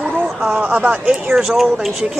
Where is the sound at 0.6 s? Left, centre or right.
Right.